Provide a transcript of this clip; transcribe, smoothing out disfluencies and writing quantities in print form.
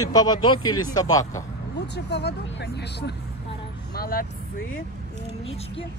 Поводок или собака? Лучше поводок, конечно. Молодцы, умнички.